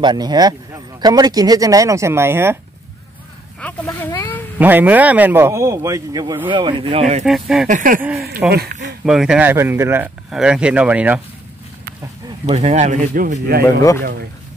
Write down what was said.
บัดนี้ฮะ คันบ่ได้กินเฮ็ดจังได๋น้องสายไหมฮะ อ้ายก็บ่ให้มา บ่ให้เมือแม่นบ่ โอ้ บ่ให้กินก็บ่ให้เมือบัดนี้พี่น้องเอ้ย โอ้ เบิ่งทางอ้ายเพิ่นกำลังเฮ็ดเนาะบัดนี้เนาะ เบิ่งทางอ้ายเพิ่นเฮ็ดอยู่ เพิ่นสิได้ เบิ่งดู พี่น้องเอ้ย